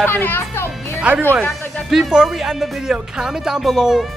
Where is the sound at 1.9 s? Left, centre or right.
Centre.